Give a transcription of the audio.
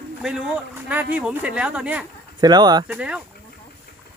ไม่รู้หน้าที่ผมเสร็จแล้วตอนเนี้ย เสร็จแล้วเหรอ เสร็จแล้ว